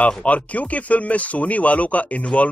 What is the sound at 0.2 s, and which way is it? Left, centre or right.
Speech, left.